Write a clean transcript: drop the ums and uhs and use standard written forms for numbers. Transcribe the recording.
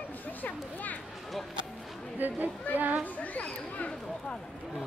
是什么呀？这呀。是什么呀？